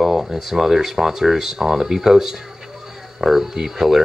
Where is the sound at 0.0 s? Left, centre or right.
Centre.